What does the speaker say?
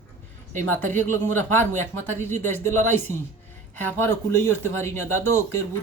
এই মাতারি গুলো মোরা পারমু, এক মাতারি দেশ দিয়ে লড়াইছি, হ্যাঁ পারো কুলেই উঠতে পারি না দাদু। কের।